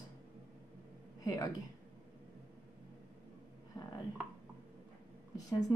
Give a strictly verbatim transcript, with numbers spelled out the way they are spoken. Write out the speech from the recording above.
Hög. Här. Det känns.